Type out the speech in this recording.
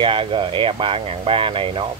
GE 3003 này nó.